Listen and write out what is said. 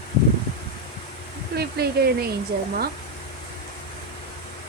Play-play kayo ng angel mo?